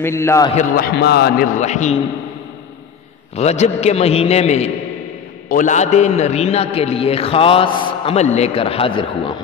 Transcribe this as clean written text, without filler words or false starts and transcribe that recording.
बिस्मिल्लाहिर्रहमानिर्रहीम। रजब के महीने में औलाद नरीना के लिए ख़ास अमल लेकर हाजिर हुआ हूँ।